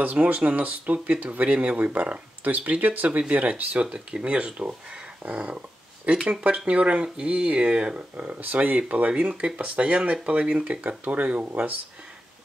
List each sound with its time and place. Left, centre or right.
0.0 s speech: right
8.4 s speech: right